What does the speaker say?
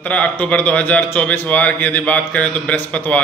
17 अक्टूबर 2024 वार की यदि बात करें तो बृहस्पतिवार।